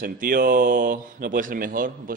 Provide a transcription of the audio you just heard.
Sentido no puede ser mejor.